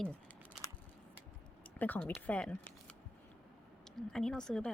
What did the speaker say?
เป็นของวิดแฟน อันนี้เราซื้อแบบ